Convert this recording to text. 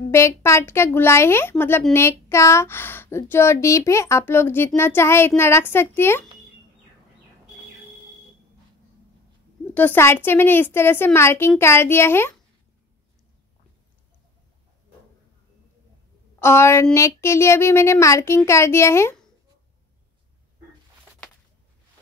Back part का गुलाई है, मतलब नेक का जो डीप है, आप लोग जितना चाहे इतना रख सकती हैं। तो साइड से मैंने इस तरह से मार्किंग कर दिया है और नेक के लिए भी मैंने मार्किंग कर दिया है।